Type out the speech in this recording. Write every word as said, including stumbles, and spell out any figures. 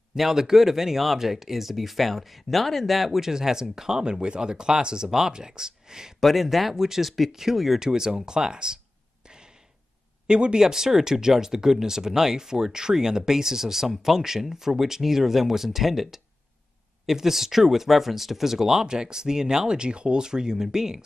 Now, the good of any object is to be found not in that which it has in common with other classes of objects, but in that which is peculiar to its own class. It would be absurd to judge the goodness of a knife or a tree on the basis of some function for which neither of them was intended. If this is true with reference to physical objects, the analogy holds for human beings.